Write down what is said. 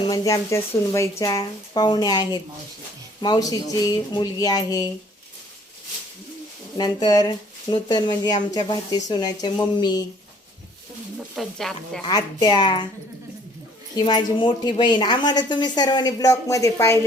म्हणजे आमच्या सुनबाईच्या पाहुण्या आहेत, मावशीची मुलगी आहे. नंतर नूतन म्हणजे आमच्या भाची सुनाचे मम्मी, आत्या. ही माझी मोठी बहीण. आम्हाला तुम्ही सर्वांनी ब्लॉकमध्ये पाहिले.